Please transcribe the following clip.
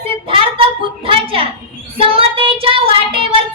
सिद्धार्थ बुद्धाच्या समतेच्या वाटेवर.